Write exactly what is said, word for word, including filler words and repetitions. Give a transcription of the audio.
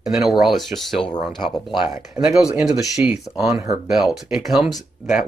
And then overall it's just silver on top of black. And that goes into the sheath on her belt. It comes that